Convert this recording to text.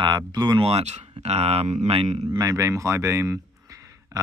Blue and white, main beam, high beam.